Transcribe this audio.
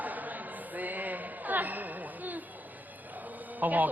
พอๆ